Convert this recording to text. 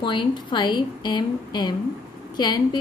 0.5 mm can be